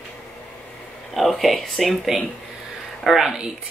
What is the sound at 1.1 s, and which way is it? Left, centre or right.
Speech, centre.